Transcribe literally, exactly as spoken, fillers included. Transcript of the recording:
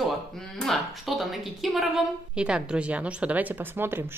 Что-то на Кикиморовом. Итак, друзья, ну что, давайте посмотрим,